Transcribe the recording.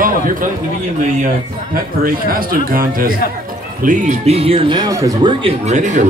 If you're planning to be in the Pet Parade costume contest, please be here now because we're getting ready to